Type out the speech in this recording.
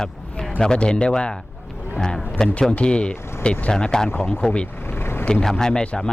เราก็จะเห็นได้ว่า เป็นช่วงที่ติดสถานการณ์ของโควิด จึงทำให้ไม่สามารถ